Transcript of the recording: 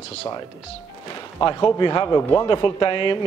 Societies. I hope you have a wonderful time.